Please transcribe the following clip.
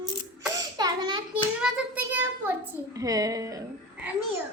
এখন আর 3 বছর থেকে পড়ছি। হ্যাঁ। আমিও।